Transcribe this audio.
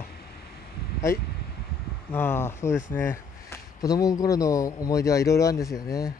はい。まあそうですね。子供の頃の思い出はいろいろあるんですよね。